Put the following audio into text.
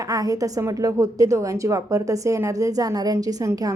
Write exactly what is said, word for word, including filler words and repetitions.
आहे तसं म्हटलं होते दोघांची वापर, तसे येणारे जाणाऱ्यांची संख्या.